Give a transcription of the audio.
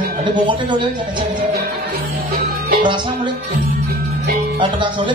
Ada bungutnya dulu ya, cek, cek, cek. Rasa mulai. Ah, tukang suling.